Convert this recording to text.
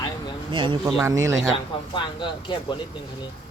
เนี่ยอยู่ประมาณนี้เลยครับ อย่างความกว้างก็แคบกว่านิดนึงคันนี้